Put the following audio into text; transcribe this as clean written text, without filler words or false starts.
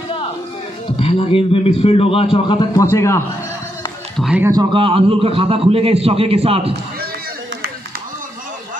तो पहला गेंद में मिसफील्ड होगा, चौका तक पहुंचेगा तो आएगा चौका। अब्दुल का खाता खुलेगा इस चौके के साथ।